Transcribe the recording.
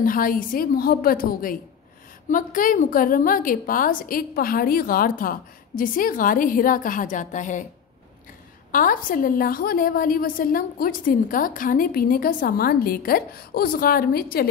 तन्हाई से मोहब्बत हो गई। मक्का मुकर्रमा के पास एक पहाड़ी गार था जिसे गारे हिरा कहा जाता है। आप सल्लल्लाहु अलैहि वसल्लम कुछ दिन का खाने पीने का सामान लेकर उस गार में चले।